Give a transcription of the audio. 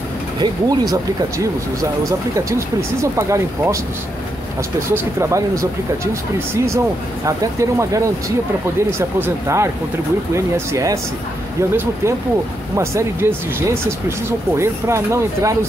Regule os aplicativos. Os aplicativos precisam pagar impostos. As pessoas que trabalham nos aplicativos precisam até ter uma garantia para poderem se aposentar, contribuir com o INSS, e ao mesmo tempo uma série de exigências precisam ocorrer para não entrar os